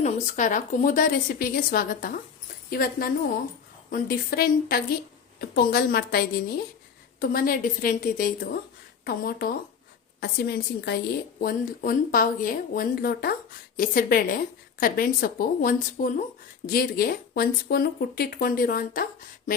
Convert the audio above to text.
ನಮಸ್ಕಾರ, ಕುಮುದ ರೆಸಿಪಿಗೆ ಸ್ವಾಗತ. ಇವತ್ತು ನಾನು ಒಂದು ಡಿಫ್ರೆಂಟಾಗಿ ಪೊಂಗಲ್ ಮಾಡ್ತಾಯಿದ್ದೀನಿ. ತುಂಬಾ ಡಿಫ್ರೆಂಟ್ ಇದೆ ಇದು. ಟೊಮೊಟೊ, ಹಸಿಮೆಣಸಿನ್ಕಾಯಿ, ಒಂದು ಪಾವ್ಗೆ ಒಂದು ಲೋಟ ಹೆಸರುಬೇಳೆ, ಕರ್ಬೇವಿನ ಸೊಪ್ಪು, ಒಂದು ಸ್ಪೂನು ಜೀರಿಗೆ, ಒಂದು ಸ್ಪೂನು ಕುಟ್ಟಿಟ್ಕೊಂಡಿರೋಂಥ.